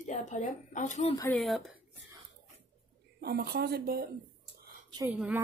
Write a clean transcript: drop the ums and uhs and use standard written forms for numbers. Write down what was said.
I put it. I was going to put it up on my closet, but I'll show you my mom.